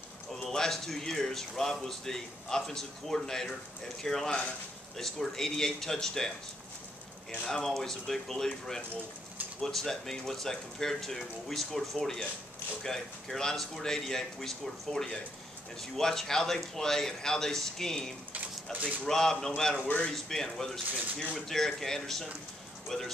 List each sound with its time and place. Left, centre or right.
0.4 s a man's voice: centre
18.3 s a sound: right
19.0 s speech: centre